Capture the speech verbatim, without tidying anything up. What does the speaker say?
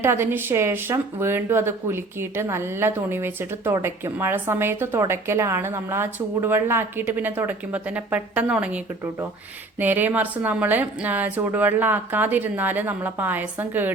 എന്നിട്ട് അതിന് ശേഷം വീണ്ടും അത് കുലുക്കിയിട്ട് നല്ല തുണി വെച്ചിട്ട് തുടയ്ക്കും. മഴ സമയത്ത് തുടയ്ക്കലാണ്. നമ്മൾ ആ ചൂടുവെള്ളമാക്കിയിട്ട് പിന്നെ തുടയ്ക്കുമ്പോൾ തന്നെ പെട്ടെന്ന് ഉണങ്ങി കിട്ടും കേട്ടോ. നേരെ മറിച്ച് നമ്മൾ ചൂടുവെള്ളം ആക്കാതിരുന്നാൽ നമ്മളെ പായസം കേട്.